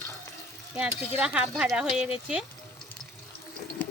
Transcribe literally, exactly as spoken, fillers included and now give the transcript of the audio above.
পেঁয়াজ কুচিটা হাফ ভাজা হয়ে গেছে।